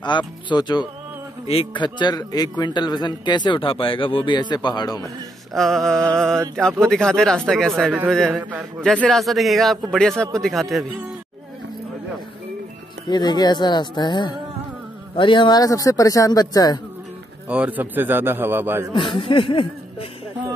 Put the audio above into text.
आप सोचो एक खच्चर 1 क्विंटल वजन कैसे उठा पाएगा, वो भी ऐसे पहाड़ों में। आपको दिखाते रास्ता कैसा है अभी थोड़ी देर में, जैसे रास्ता दिखेगा आपको बढ़िया सा आपको दिखाते हैं अभी। ये देखिए ऐसा रास्ता है और ये हमारा सबसे परेशान बच्चा है और सबसे ज्यादा हवाबाज।